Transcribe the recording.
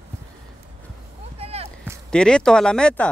Tiritos a la meta.